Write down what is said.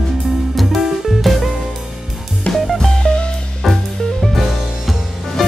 (no speech)